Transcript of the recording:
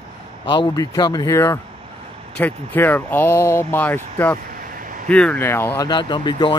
I will be coming here, taking care of all my stuff here now. I'm not going to be going